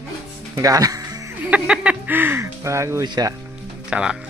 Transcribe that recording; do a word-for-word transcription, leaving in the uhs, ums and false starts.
गाणं बाग हुशार. चला.